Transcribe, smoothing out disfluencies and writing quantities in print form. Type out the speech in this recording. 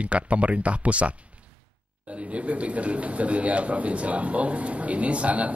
Tingkat pemerintah pusat. Dari DPP Gerilya Provinsi Lampung ini sangat